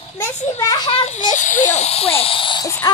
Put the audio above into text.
Missy, I have this real quick. It's